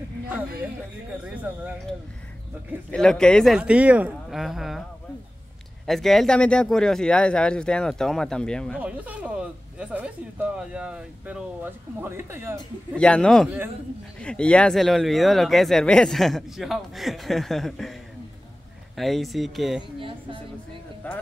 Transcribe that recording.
Qué risa me da miedo. Lo que dice el tío. Ajá. Es que él también tiene curiosidad de saber si usted no toma también, ¿va? No, yo solo, esa vez sí yo estaba ya, pero así como ahorita ya. Ya no. Y ya se le olvidó lo que es cerveza. Ya fue. Ahí sí que.